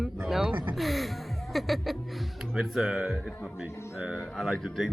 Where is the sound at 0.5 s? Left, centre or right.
Right.